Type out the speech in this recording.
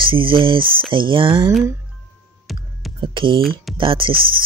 Scissors, ayan. Okay, that is.